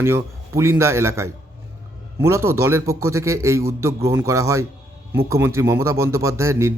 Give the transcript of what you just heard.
স্থানীয় পুলিন্দা এলাকায়। মূলত দলের পক্ষ থেকে এই উদ্যোগ গ্রহণ করা হয় মুখ্যমন্ত্রী মমতা বন্দ্যোপাধ্যায়ের।